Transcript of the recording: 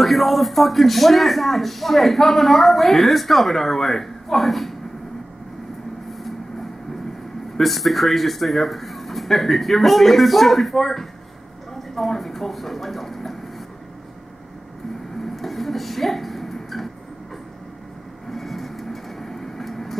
Look at all the fucking shit. What is that shit? Coming our way? It is coming our way. Fuck. This is the craziest thing ever. You ever seen this shit before? I don't think I want to be close to the window. Look at the shit.